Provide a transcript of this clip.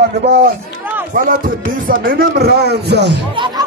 Vanhu va la Tembisa, mina mi rhandza.